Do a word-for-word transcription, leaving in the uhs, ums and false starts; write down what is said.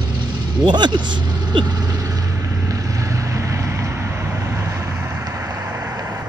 Once?